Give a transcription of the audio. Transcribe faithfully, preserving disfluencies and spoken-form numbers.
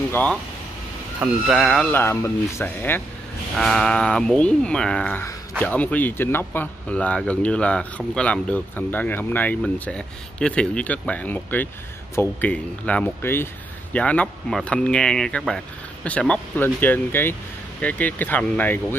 Có. Thành ra là mình sẽ à, muốn mà chở một cái gì trên nóc á, là gần như là không có làm được. Thành ra ngày hôm nay mình sẽ giới thiệu với các bạn một cái phụ kiện là một cái giá nóc mà thanh ngang nha các bạn. Nó sẽ móc lên trên cái cái cái cái thành này của cái.